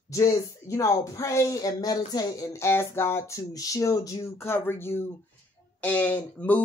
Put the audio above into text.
Just, you know, pray and meditate and ask God to shield you, cover you, and move.